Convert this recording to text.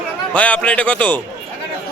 ভাই আপনার এটা কত?